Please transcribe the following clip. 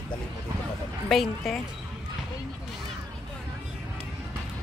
Dali mo dito pabalik. 20.